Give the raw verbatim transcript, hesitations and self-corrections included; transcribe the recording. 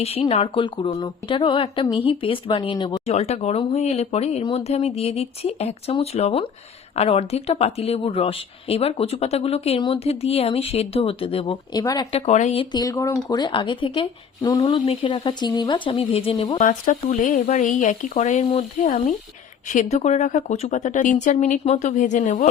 বেশি নারকোল কুড়োনো। এটারও একটা মিহি পেস্ট বানিয়ে নেব। জলটা গরম হয়ে এলে পরে এর মধ্যে আমি দিয়ে দিচ্ছি এক চামচ লবণ আর অর্ধেকটা পাতিলেবুর রস। এবার কচু পাতাগুলোকে এর মধ্যে দিয়ে আমি সেদ্ধ হতে দেব। এবার একটা কড়াইয়ে তেল গরম করে আগে থেকে নুন হলুদ মেখে রাখা চিংড়ি মাছ আমি ভেজে নেব। মাছটা তুলে এবার এই একই কড়াইয়ের মধ্যে আমি সেদ্ধ করে রাখা কচু পাতাটা তিন চার মিনিট মতো ভেজে নেব।